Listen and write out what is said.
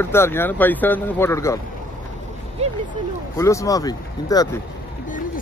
എടുത്താൽ ഞാൻ പൈസ ഫോട്ടോ എടുക്കാം. ഫുലൂസ് മാഫി ഇന്നത്തെ.